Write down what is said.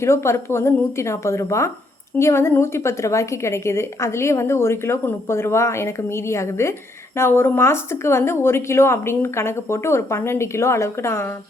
Kilo பருப்பு வந்து 140 ரூபா. இங்கே வந்து 110 ரூபாய்க்கு கிடைக்கிது. அதுலேயே வந்து ஒரு கிலோவுக்கு 30 ரூபா எனக்கு மீதி ஆகுது. நான் ஒரு மாதத்துக்கு வந்து 1 கிலோ அப்படின்னு கணக்கு போட்டு ஒரு 12 கிலோ அளவுக்கு நான்.